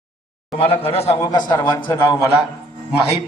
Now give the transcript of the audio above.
तुम्हाला खरं सांगू का, सर्वांचं नाव मला माहीत.